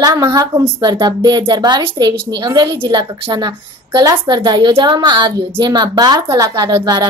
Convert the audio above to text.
કલા મહાકુંભ સ્પર્ધા 2022-23ની અમરેલી જિલ્લા કક્ષાના કલા સ્પર્ધા યોજવામાં આવ્યું, જેમાં 12 કલાકારો દ્વારા.